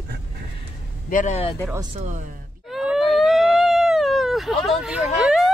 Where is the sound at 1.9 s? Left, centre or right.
Right.